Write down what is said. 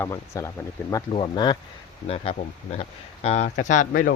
มั่งสำหรับวันนี้เป็นมัดรวมนะครับผมนะครับ กระชาติไม่ลง